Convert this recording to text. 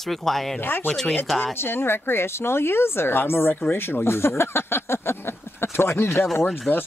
Required, actually, which we've got. Attention recreational users. I'm a recreational user. Do I need to have an orange vest?